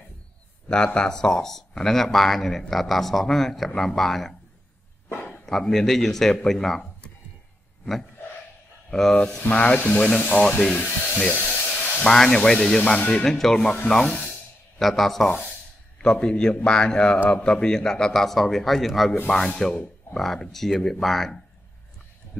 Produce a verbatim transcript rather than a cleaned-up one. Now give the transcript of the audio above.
Data source អាហ្នឹងបាញនេះ data source ហ្នឹងចាប់ដើមបាញអត់មានទេយើង save ពេញមកណាអឺស្មើជាមួយនឹង R D នេះបាញអ្វីដែលយើងបានរៀបហ្នឹងចូលមកក្នុង data source។ បន្ទាប់ពីយើងបាញបន្ទាប់ពីយើងដាក់ data source វាហើយយើងឲ្យវាបាញចូលបាទបញ្ជាវាបាញ។